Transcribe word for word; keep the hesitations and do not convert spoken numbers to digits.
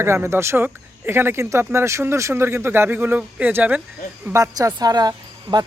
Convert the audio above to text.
গ্রামে। দর্শক, এখানে কিন্তু আপনারা সুন্দর সুন্দর কিন্তু গাভীগুলো পেয়ে যাবেন, বাচ্চা ছাড়া।